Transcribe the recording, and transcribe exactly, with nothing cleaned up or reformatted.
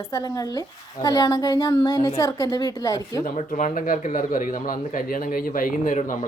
സ്ഥലങ്ങളിൽ കല്യാണം കഴിഞ്ഞ അന്ന് തന്നെ ചെറുക്കന്റെ വീട്ടിലായിരിക്കും. നമ്മൾ ട്രിവാൻഡ്രംകാർക്ക് എല്ലാവർക്കും അറിയാം, നമ്മൾ അന്ന് കല്യാണം കഴിഞ്ഞ് വൈകുന്നേരം നമ്മൾ.